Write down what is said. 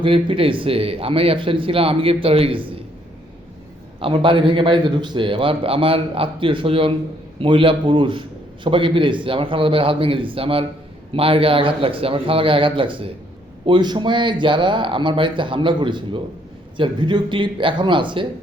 পিটাইছে, আমি অ্যাবসেন্ট ছিলাম, আমি গ্রেপ্তার হয়ে গেছি। আমার বাড়ি ভেঙে বাড়িতে ঢুকছে, আমার আত্মীয় স্বজন, মহিলা পুরুষ সবাইকে পিটাইছে, আমার খালার ভাইয়ের হাত ভেঙে দিচ্ছে, আমার মায়ের গায়ে আঘাত লাগছে, আমার খালার গায়ে আঘাত লাগছে। ওই সময়ে যারা আমার বাড়িতে হামলা করেছিল, যার ভিডিও ক্লিপ এখনও আছে।